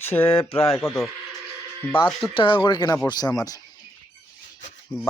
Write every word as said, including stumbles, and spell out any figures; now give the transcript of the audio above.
সে প্রায় কত বাহাত্তর টাকা করে কেনা পড়ছে আমার।